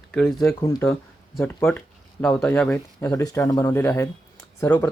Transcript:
केळीचे खुंट झटपट लावता यावेत यासाठी स्टँड बनवलेले आहेत. सर्वप्रथम.